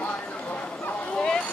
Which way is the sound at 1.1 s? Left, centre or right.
Centre.